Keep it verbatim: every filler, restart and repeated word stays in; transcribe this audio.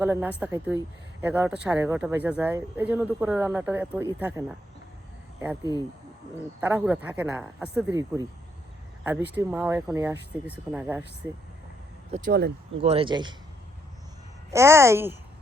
সকালে নাস্তা খাইতে ওই এগারোটা সাড়ে এগারোটা বেজা যায়, এই জন্য দুপুরের রান্নাটা এত ই থাকে না আর কি, তাড়াহুড়া থাকে না, আস্তে ধীরে করি। আর বৃষ্টির মাও এখনই আসছে, কিছুক্ষণ আগে আসছে। তো চলেন ঘরে যাই। এই।